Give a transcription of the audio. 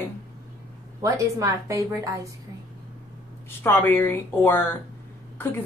What is my favorite ice cream? Strawberry or cookies.